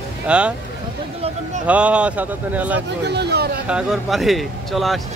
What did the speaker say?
হ্যাঁ হ্যাঁ হ্যাঁ, ছাতা তো নেওয়া লাগবে। সাগর পাড়ে চলে আসছে।